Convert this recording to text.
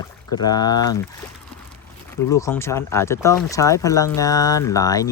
กลาง ลูกๆของฉันอาจจะต้องใช้พลังงานหลาย